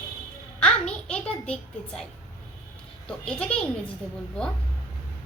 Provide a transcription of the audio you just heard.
আমি এটা দেখতে চাই। তো এটাকে ইংরেজিতে বলবো।